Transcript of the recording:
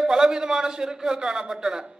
பலவிதமான ஷிர்க்குகள் காணப்பட்டன.